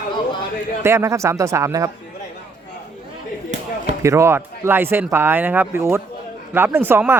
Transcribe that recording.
แต้มนะครับ3-3นะครับ พี่รอดไล่เส้นไปนะครับพี่อุ๊ด รับ1-2มา